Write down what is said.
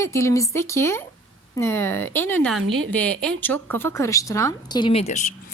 Dilimizdeki en önemli ve en çok kafa karıştıran kelimedir.